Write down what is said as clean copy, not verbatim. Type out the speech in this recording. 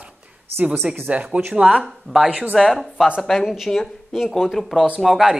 Se você quiser continuar, baixe o zero, faça a perguntinha e encontre o próximo algarismo.